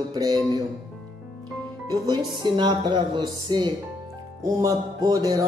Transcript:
Prêmio. Eu vou ensinar para você uma poderosa.